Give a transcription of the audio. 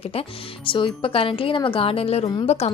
கிட்டேன். So இப்போ currently நம்ம கார்டனில் ரொம்ப